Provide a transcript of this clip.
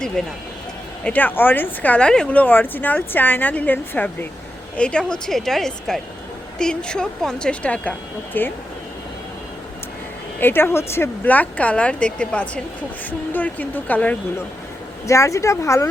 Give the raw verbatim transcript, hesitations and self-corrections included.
দিবে না। এটা অরেঞ্জ কালার, এগুলো original China linen fabric. এটা হচ্ছে এটার স্কার্ট, তিনশো পঞ্চাশ টাকা। ওকে, এটা হচ্ছে ব্ল্যাক কালার, দেখতে পাচ্ছেন খুব সুন্দর কিন্তু কালারগুলো, যার যেটা ভালো।